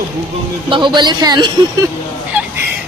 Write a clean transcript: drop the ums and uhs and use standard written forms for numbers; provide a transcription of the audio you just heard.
Baahubali fan.